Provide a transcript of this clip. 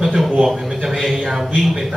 กระจกบวกเนี่ยมันจะพยายามวิ่งไป